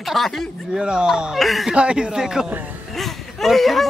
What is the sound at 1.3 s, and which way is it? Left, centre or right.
Speech, centre.